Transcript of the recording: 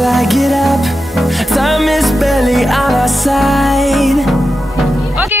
I get up, time is barely on our side. Okay.